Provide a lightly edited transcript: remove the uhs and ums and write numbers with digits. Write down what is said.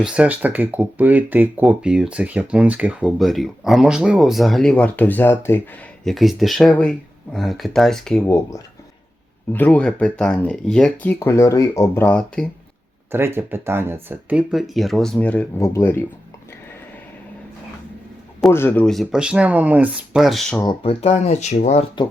Все ж таки купити копію цих японських воблерів? А можливо, взагалі варто взяти якийсь дешевий китайський воблер. Друге питання: які кольори обрати? Третє питання — це типи і розміри воблерів. Отже, друзі, почнемо ми з першого питання, чи варто